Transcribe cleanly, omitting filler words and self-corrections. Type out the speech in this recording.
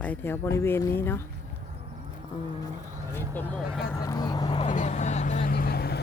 ไปแถวบริเวณนี้เนาะ อ๋อ อันนี้ต้มโม่ แสดงว่าด้านนี้ก็